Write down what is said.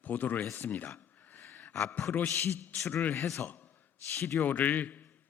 보도를 했습니다. 앞으로 시추를 해서 시료를